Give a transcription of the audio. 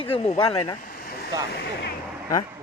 นี่คือหมู่บ้านอะไรนะ ฮะ